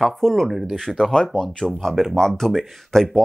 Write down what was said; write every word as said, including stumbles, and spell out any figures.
সাফল্য নির্দেশিত হয় পঞ্চম ভাবের মাধ্যমে। তাই।